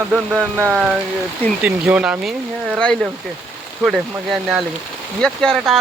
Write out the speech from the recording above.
दोन दोन, तीन तीन घेऊन आम्ही राहिले होते थोडे. मग यांनी आले एक कॅरेट.